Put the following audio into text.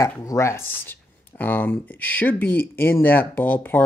At rest. It should be in that ballpark.